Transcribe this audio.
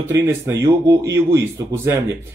13 na jugu i jugoistoku zemlje.